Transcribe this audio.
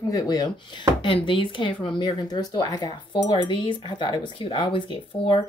Goodwill. And these came from American Thrift Store. I got 4 of these. I thought it was cute. I always get 4.